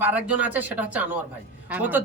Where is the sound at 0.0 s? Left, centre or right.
Centre.